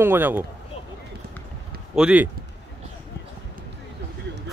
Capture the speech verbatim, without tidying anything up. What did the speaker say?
온 거냐고? 어디?